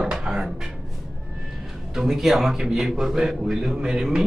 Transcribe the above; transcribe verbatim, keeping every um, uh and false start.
Heart. তুমি কি আমাকে বিয়ে করবে? Will you marry me?